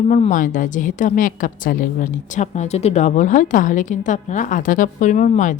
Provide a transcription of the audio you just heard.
ময়দা, যেহেতু আমি 1 কাপ চালের গুঁড়া নিচ্ছি, আপনারা যদি ডবল হয় তাহলে কিন্তু আপনারা আধা কাপ পরিমাণ ময়দা।